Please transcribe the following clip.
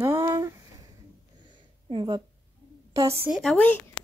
Non. On va passer. Ah ouais.